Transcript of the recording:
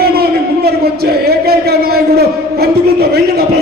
ముందరకు వచ్చే ఏకైక నాయకుడు కందికుంట వెంకట.